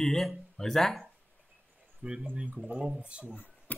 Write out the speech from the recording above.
Wat is dat? Ik weet niet, een wolf of zo.